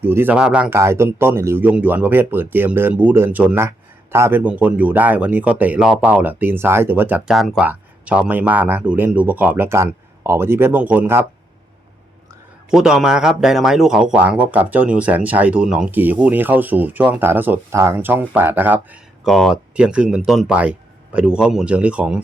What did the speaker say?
อยู่ที่สภาพร่างกายต้นๆหลิวยงหยวนประเภทเปิดเกมเดินบู๊เดินชนนะ ถ้าเพชรมงคลอยู่ได้วันนี้ก็เตะล่อเป้าแหละตีนซ้ายแต่ว่าจัดจ้านกว่า ชอบไม่มากนะ ดูเล่นดูประกอบแล้วกัน ออกไปที่เพชรมงคลครับ คู่ต่อมาครับไดนาไมต์ลูกเขาขวางพบกับเจ้านิวแสนชัยทูลหนองกี่คู่นี้เข้าสู่ช่วงถ่ายทอดสดทางช่อง 8 นะครับ ก็เที่ยงครึ่งเป็นต้นไป ไปดูข้อมูลเชิงลึกของ